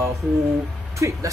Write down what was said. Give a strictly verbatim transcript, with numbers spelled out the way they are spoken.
Khu tweet.